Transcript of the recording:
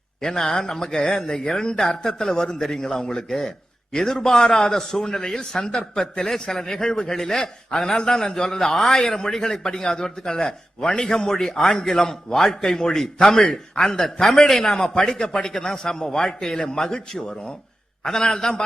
ஏன்னா நமக்கு இந்த இரண்டு அர்த்தத்துல வரும் தெரியுங்களா உங்களுக்கு? எதிர்பாராத சூழ்நிலையில், சந்தர்ப்பத்திலே, சில நிகழ்வுகளிலே. அதனால தான் நான் சொல்றது, 1000 மொழிகளை படிங்க, அது வரத்துக்கல்ல. வணிக மொழி ஆங்கிலம், வாழ்க்கை மொழி தமிழ். அந்த தமிழை நாம படிக்க படிக்க தான் நம்ம வாழ்க்கையில மகிழ்ச்சி வரும். அதனால தான்.